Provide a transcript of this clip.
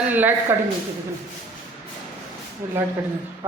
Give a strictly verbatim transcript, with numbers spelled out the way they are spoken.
Light cutting হচ্ছে, দেখেন, light cutting.